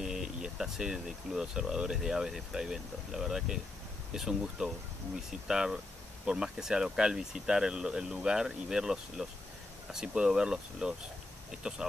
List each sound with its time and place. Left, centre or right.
0.0 s speech: centre